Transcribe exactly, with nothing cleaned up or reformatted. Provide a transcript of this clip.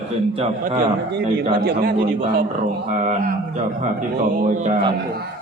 เป็นเจ้าภาพในการทำบุญตามโรงทาน เจ้าภาพที่กองมวยการ ครับผม